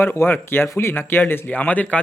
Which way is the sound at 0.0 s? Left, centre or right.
Left.